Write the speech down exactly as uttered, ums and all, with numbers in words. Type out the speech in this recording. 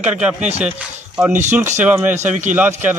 करके अपने से और निःशुल्क सेवा में सभी की इलाज कर।